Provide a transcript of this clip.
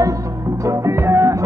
Yeah.